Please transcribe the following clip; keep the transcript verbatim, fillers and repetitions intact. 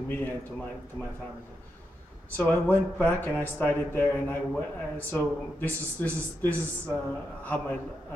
Me and to my to my family. So I went back and I studied there, and I went, uh, so this is this is this is uh, how my.